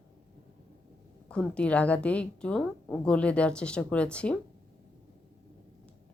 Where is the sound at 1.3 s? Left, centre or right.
Centre.